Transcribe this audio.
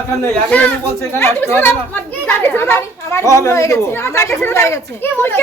নেই, আগে আমি বলছি এখানে আসতে হবে না। সব আমি দেবো। আমার ভুল হয়ে গেছে। কি বলে?